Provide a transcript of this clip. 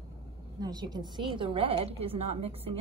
And as you can see, the red is not mixing.